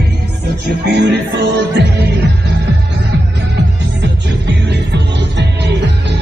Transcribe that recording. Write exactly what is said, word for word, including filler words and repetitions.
Such a beautiful day. Such a beautiful day.